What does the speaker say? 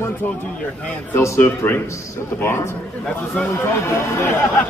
Someone told you you're handsome. They'll serve drinks at the bar. That's what someone told you.